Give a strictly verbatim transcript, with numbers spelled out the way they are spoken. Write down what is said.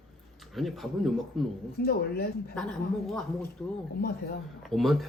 아니, 밥은 요만큼 넣어. 근데 원래 나는 안 먹어, 아무것도. 엄마 대단. 엄마한테.